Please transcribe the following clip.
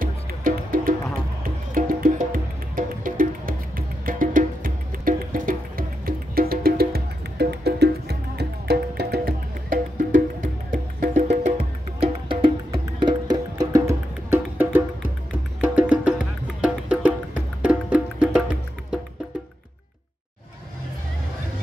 Uh-huh.